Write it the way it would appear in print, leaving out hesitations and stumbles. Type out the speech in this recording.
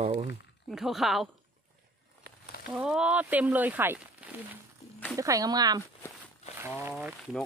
มันขาวๆ โอ้ เต็มเลยไข่ มีแต่ไข่งามๆ อ๋อ พี่น้อง